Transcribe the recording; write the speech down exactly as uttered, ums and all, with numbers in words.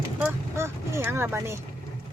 เออเออนี่หยังล่ะบัดนี้